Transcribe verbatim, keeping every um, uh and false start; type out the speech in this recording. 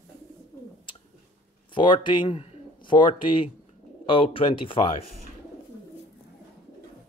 fourteen, forty, oh twenty-five.